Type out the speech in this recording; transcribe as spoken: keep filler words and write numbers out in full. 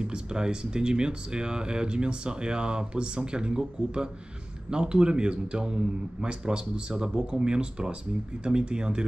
Para esse entendimento é a, é a dimensão, é a posição que a língua ocupa na altura mesmo. Então, mais próximo do céu da boca ou menos próximo. E, e também tem a anterior.